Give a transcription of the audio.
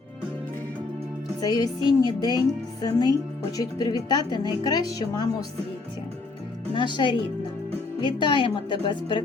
В цей осінній день сини хочуть привітати найкращу маму в світі. Наша рідна, вітаємо тебе з